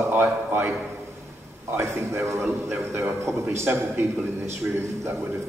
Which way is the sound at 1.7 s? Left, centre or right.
Right.